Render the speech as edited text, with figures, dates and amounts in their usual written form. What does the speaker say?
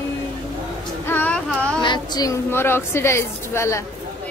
Matching ମୋର ଅକ୍ସିଡାଇଜଡ ବାଲା।